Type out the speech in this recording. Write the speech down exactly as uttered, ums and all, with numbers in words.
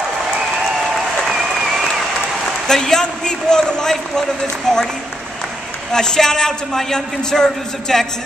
The young people are the lifeblood of this party. Uh, shout out to my young conservatives of Texas.